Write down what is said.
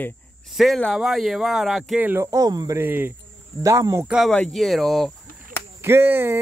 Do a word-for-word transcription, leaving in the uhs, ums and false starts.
Se la va a llevar aquel hombre, damo caballero, que...